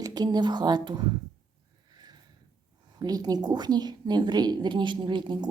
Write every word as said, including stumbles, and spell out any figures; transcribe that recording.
Тільки не в хату. В літній кухні, не в, вірніше, не в літній кухні.